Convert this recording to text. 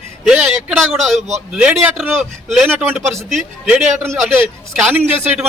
ఎక్కడా కూడా రేడియేటర్ లేనటువంటి పరిస్థితి. రేడియేటర్ అంటే స్కానింగ్ చేసేటువంటి.